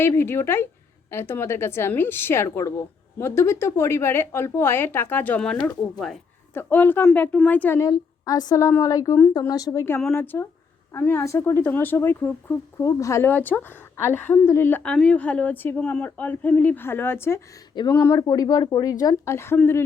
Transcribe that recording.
এই ভিডিওটাই তোমাদের কাছে আমি শেয়ার করব। মধ্যবিত্ত পরিবারে অল্প আয়ে টাকা জমানোর উপায়। তো welcome back to my channel. আসসালামু আলাইকুম, তোমরা সবাই কেমন আছো? আমি আশা করি তোমরা সবাই খুব খুব খুব ভালো আছো। আলহামদুলিল্লাহ, আমিও ভালো আছি এবং আমার অল ফ্যামিলি ভালো আছে এবং আমার পরিবার পরিজন আলহামদুলিল্লাহ।